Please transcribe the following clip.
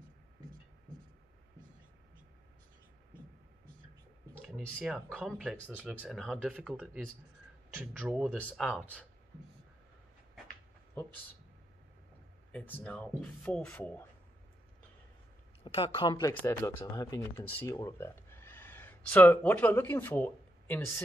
Can you see how complex this looks and how difficult it is to draw this out? Oops. It's now 4-4. Look how complex that looks. I'm hoping you can see all of that. So what we're looking for in a